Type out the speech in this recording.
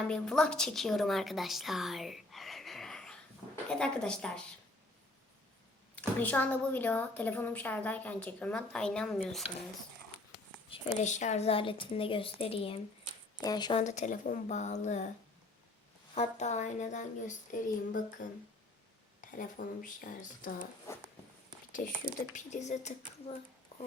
Bir vlog çekiyorum arkadaşlar. Evet arkadaşlar. Şu anda bu vlogu telefonum şarjdayken çekiyorum. Hatta inanmıyorsanız. Şöyle şarj aletini de göstereyim. Yani şu anda telefon bağlı. Hatta aynadan göstereyim. Bakın. Telefonum şarjda. Bir de şurada prize takılı.